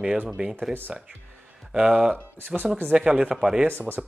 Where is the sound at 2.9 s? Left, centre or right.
Centre.